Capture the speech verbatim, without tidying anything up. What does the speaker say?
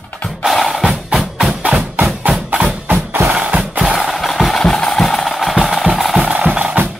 (no speech)